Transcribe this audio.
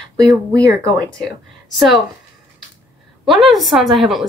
We are going to. So, one of the songs I haven't listened